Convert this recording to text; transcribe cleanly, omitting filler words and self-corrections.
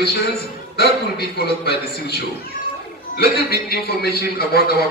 That will be followed by the seal show. Little bit information about our